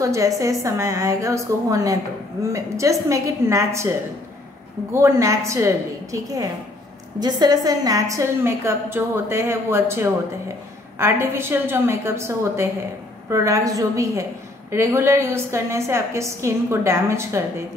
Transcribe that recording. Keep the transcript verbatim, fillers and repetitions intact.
तो जैसे समय आएगा उसको होने दो, just make it natural, go naturally, ठीक है। जिस तरह से नेचुरल मेकअप जो होते हैं वो अच्छे होते हैं, आर्टिफिशियल जो मेकअप्स होते हैं, प्रोडक्ट्स जो भी है, रेगुलर यूज़ करने से आपके स्किन को डैमेज कर देती।